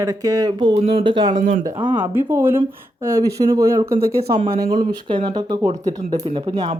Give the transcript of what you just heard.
ഇടയ്ക്ക് പോകുന്നുണ്ട്, കാണുന്നുണ്ട്. ആ അബി പോലും വിഷുവിന് പോയി അവൾക്ക് എന്തൊക്കെയോ സമ്മാനങ്ങളും വിഷു കൈനീട്ടമൊക്കെ കൊടുത്തിട്ടുണ്ട്. പിന്നെ ഇപ്പോൾ ഞാൻ.